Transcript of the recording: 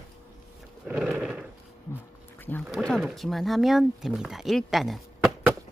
그냥 꽂아 놓기만 하면 됩니다. 일단은.